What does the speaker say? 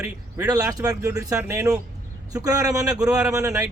Video last వరకు చూడండి sir. నేను శుక్రవారం అన్న గురువారం అన్న నైట్.